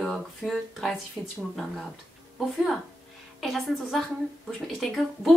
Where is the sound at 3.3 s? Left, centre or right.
Centre.